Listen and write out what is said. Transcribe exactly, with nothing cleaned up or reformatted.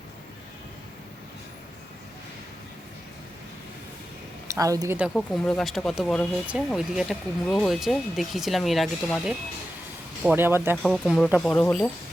আর ওইদিকে দেখো কুমড়ো গাছটা কত বড় হয়েছে, ওইদিকে একটা কুমড়ো হয়েছে, দেখিয়েছিলাম এর আগে তোমাদের, পরে আবার দেখাবো কুমড়োটা বড় হলে।